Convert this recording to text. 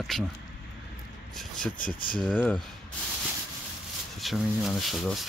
Tačno. C, C, C, C. Sad ćemo mi njima nešto da.